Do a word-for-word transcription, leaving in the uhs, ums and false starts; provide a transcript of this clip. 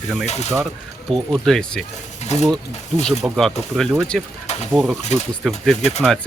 Повітряний удар по Одесі. Було дуже багато прильотів. Ворог випустив дев'ятнадцять.